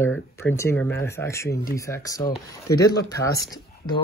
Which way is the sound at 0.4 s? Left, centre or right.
Centre.